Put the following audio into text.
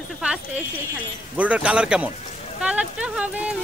First এসে এখানে। গরুটার কালার কেমন? কালারটা হবে।